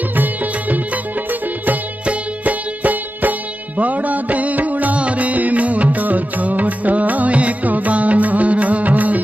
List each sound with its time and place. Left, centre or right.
0.1 s music: right
2.0 s music: right